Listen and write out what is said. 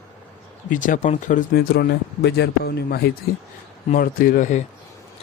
બીજા પણ ખેડૂત મિત્રોને બજાર ભાવની માહિતી મળતી રહે.